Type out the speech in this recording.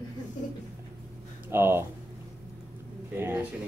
Oh. Okay, here's your name.